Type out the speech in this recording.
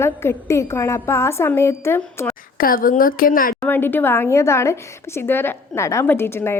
കെട്ടി നിൽക്കുകയാണ്. അപ്പോൾ ആ സമയത്ത് കവുങ്ങൊക്കെ നടാൻ വേണ്ടിയിട്ട് വാങ്ങിയതാണ്. പക്ഷെ ഇതുവരെ നടാൻ പറ്റിയിട്ടുണ്ടായിരുന്നു.